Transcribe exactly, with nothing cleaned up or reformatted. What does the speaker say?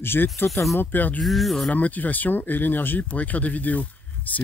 J'ai totalement perdu la motivation et l'énergie pour écrire des vidéos. C'est